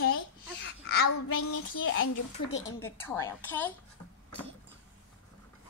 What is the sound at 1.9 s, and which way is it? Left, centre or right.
Speech, left.